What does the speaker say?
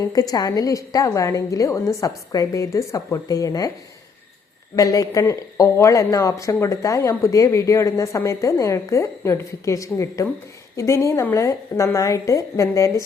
നിങ്ങൾക്ക് ചാനൽ ഇഷ്ടമാവുകയാണെങ്കിൽ ഒന്ന് സബ്സ്ക്രൈബ് ചെയ്ത് സപ്പോർട്ട് ചെയ്യണേ. Bell icon all എന്ന ഓപ്ഷൻ കൊടുത്താൽ ഞാൻ പുതിയ വീഡിയോ ഇടുന്ന സമയത്ത് നിങ്ങൾക്ക് നോട്ടിഫിക്കേഷൻ കിട്ടും. ഇതിനി നമ്മൾ നന്നായിട്ട് വെന്തതിന്.